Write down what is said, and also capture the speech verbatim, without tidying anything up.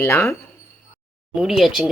எல்லாம் மூடியாச்சுங்க.